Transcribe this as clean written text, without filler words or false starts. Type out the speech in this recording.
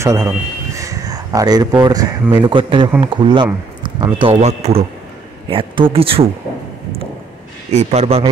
অসাধারণ। আর এরপর মেনু কার্ডটা যখন খুললাম আমি তো অবাক পুরো, এত কিছু। এপার বাংলা।